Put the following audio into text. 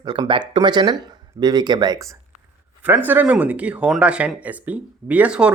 Welcome back to my channel BVK bikes. Friends, ఈరోజు మీ ముందుకి Honda shine SP BS4.